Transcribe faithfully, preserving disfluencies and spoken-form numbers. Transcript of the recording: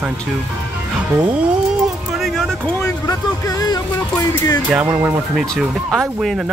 Time two. Oh, I'm running out of coins, but that's okay. I'm gonna play it again. Yeah, I wanna win one for me too. If I win another